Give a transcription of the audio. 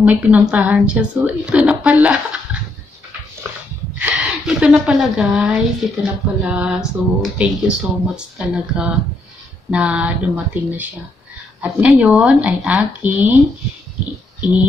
May pinuntahan siya. So, ito na pala. Ito na pala, guys. Ito na pala. So, thank you so much talaga na dumating na siya. At ngayon ay aking